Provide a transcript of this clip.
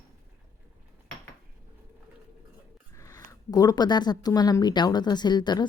गोड पदार्थात तुम्हाला मीठ आवडत असेल तरच.